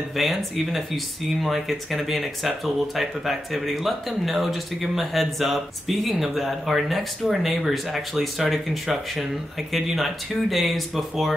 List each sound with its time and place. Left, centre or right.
0.1 s speech: centre